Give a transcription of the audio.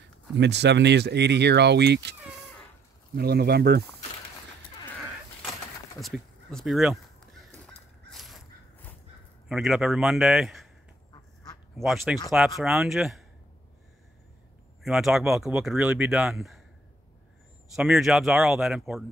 Mid 70s to 80 here all week. Middle of November. Let's be real. You want to get up every Monday and watch things collapse around you? You want to talk about what could really be done? Some of your jobs are all that important.